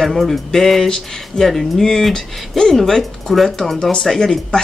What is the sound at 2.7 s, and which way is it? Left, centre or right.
Speech, centre.